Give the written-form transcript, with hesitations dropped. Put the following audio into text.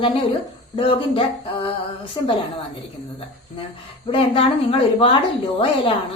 തന്നെ ഒരു ഡോഗിന്റെ സിമ്പലാണ് വന്നിരിക്കുന്നത്. ഇവിടെ എന്താണ്, നിങ്ങൾ ഒരുപാട് ലോയലാണ്.